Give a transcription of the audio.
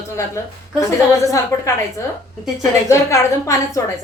घातलं कसं आणि त्याचं वरचं सालपट काढायचं ते चिरायचं. आणि गर काढायचं आणि पाण्यात सोडायचं.